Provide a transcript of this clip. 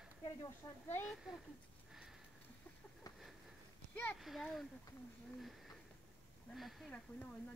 Gyere gyorsan! Sőt, hogy elrontottam. Nem, mert félek, hogy nehogy.